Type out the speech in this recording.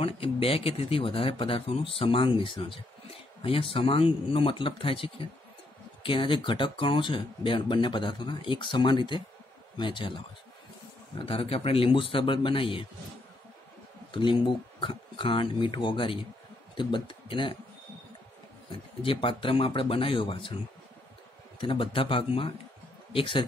એ બે કે તેથી વધારે પદાર્થોનું સમાંગ મિશ્રણ છે. અહીંયા સમાંગનો મતલબ થાય છે કે એના જે ઘટક કણો છે બંને પદાર્થોના એક સમાન રીતે વહેંચાયેલા હોય છે. ધારો કે આપણે લીંબુ શરબત બનાવીએ તો લીંબુ, ખાંડ, મીઠું ઓગાળીએ તો એને જે પાત્રમાં આપણે બનાવ્યું હોય વાસણમાં, તેના બધા ભાગમાં એક સરખી.